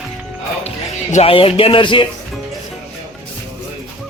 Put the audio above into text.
જ્યાં એક બેનર છે.